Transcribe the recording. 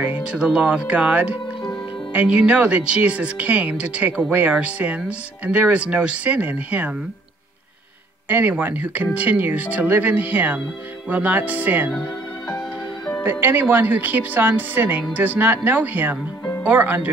To the law of God, and you know that Jesus came to take away our sins, and there is no sin in him. Anyone who continues to live in him will not sin. But anyone who keeps on sinning does not know him or understand.